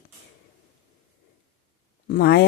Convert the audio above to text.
మాయ.